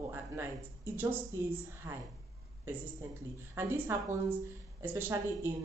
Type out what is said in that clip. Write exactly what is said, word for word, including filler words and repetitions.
Or at night. It just stays high persistently. And this happens especially in